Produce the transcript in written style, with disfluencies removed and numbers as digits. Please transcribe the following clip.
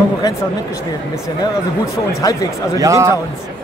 Konkurrenz hat mitgespielt ein bisschen, ne? Also gut für uns halbwegs, also die hinter uns.